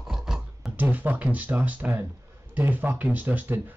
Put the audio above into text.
De fucking størsten. Det fucking størsten.